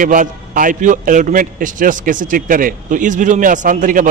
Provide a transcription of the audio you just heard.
के बाद IPO allotment status कैसे चेक करें, तो इस वीडियो में आसान तरीका।